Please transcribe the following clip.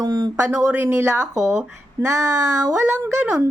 Yung panoorin nila ako na walang ganun.